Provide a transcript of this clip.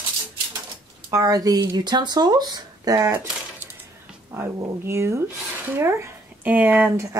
Are the utensils that I will use here, and